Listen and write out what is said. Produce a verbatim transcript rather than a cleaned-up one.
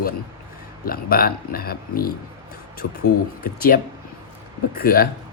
วน หลังบ้านนะครับ มี ถั่วพูกระเจี๊ยบ มะเขือ